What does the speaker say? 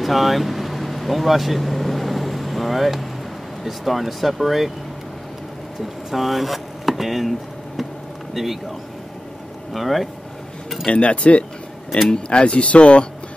Time, don't rush it. All right, it's starting to separate. Take your time, and there you go. All right, and that's it. And as you saw,